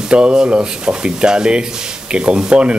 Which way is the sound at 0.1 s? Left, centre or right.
Centre.